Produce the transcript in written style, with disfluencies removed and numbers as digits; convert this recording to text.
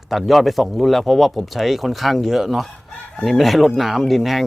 ตัดยอดไป2รุ่นแล้วเพราะว่าผมใช้ค่อนข้างเยอะเนาะอันนี้ไม่ได้รดน้ำดินแห้ง